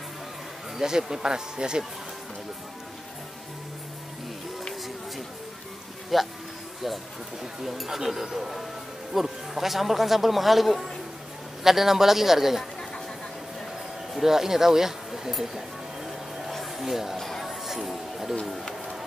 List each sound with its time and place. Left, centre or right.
0.7 s speech: centre
6.1 s a man's voice: centre
7.6 s a man's voice: centre
14.2 s speech: centre
16.4 s a sound: centre
17.2 s music: centre
17.6 s music: centre